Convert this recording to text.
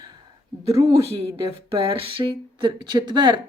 Другий йде в перший, четвертий.